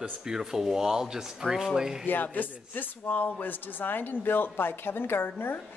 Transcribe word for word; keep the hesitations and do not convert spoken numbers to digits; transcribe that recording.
This beautiful wall, just briefly. Oh, yeah, this, this wall was designed and built by Kevin Gardner.